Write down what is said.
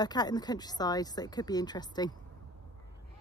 Out in the countryside, so it could be interesting.